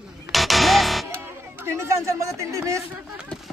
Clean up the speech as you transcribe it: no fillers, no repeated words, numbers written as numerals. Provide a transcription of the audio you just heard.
তিনটি চান্সের মধ্যে তিনটি মিস।